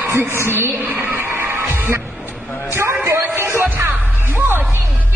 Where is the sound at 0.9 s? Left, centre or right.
Right.